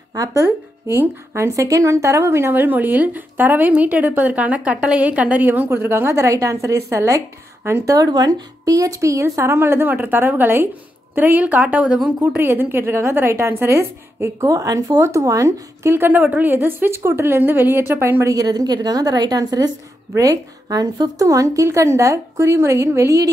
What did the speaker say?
Apple Inc. And second one, தரவு வினவல் மொழியில் தரவை மீட்டெடுப்பதற்கான கட்டளையை கண்டறியவும் கொடுத்துருக்காங்க. The right answer is select. And third one, PHPயில் சரம் அல்லது மற்ற தரவுகளை திரையில் காட்ட உதவும் கூற்று எதுன்னு கேட்டிருக்காங்க. The right answer is echo. And fourth one, கீழ்கண்டவற்றுள் எது ஸ்விட்ச் கூற்றிலிருந்து வெளியேற்ற பயன்படுகிறதுன்னு கேட்டிருக்காங்க. The right answer is break. And fifth one, கீழ்கண்ட குறிமுறையின் வெளியீடு.